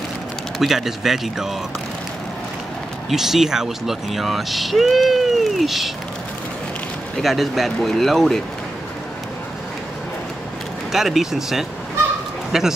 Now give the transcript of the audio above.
We got this veggie dog. You see how it's looking, you all. Sheesh. They got this bad boy loaded. Got a decent scent. Doesn't